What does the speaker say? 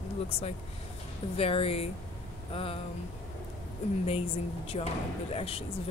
It looks like a very amazing job, but actually it's